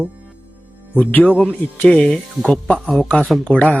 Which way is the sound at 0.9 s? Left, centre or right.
Left.